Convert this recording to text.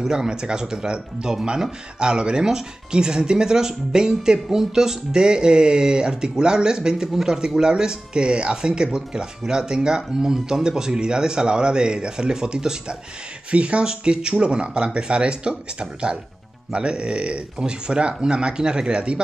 Figura, como en este caso tendrá dos manos, ahora lo veremos, 15 centímetros, 20 puntos de articulables, 20 puntos articulables que hacen que la figura tenga un montón de posibilidades a la hora de hacerle fotitos y tal. Fijaos qué chulo, bueno, para empezar esto está brutal, ¿vale? Como si fuera una máquina recreativa.